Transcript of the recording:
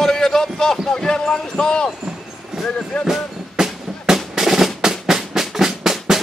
Hier de optocht nog jierrenlang staan. Deze verder.